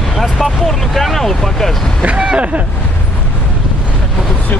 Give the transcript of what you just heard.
Нас по порно каналу покажут. Как мы тут все.